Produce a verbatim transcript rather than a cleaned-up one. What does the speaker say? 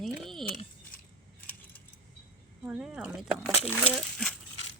นี่ พอแล้วไม่ต้องเอาไปเยอะ